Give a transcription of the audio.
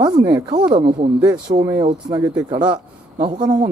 まずね、川田の本で照明をつなげてから、他の本。